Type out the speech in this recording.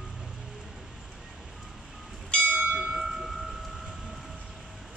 (no speech)